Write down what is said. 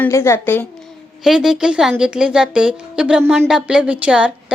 मानले जाते. हे देखील सांगितले जाते की ब्रह्मांड आपले विचार.